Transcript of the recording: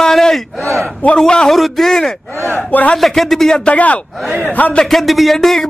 War waa hurudiine, war hadda kadib iyo dagaal, hadda kadib iyo dhiig.